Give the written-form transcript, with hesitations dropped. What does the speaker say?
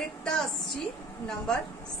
একটা আসছি নাম্বার।